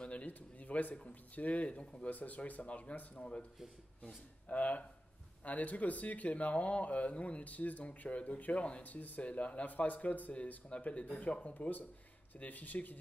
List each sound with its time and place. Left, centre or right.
0.0 s speech: left
2.0 s speech: left
4.5 s speech: left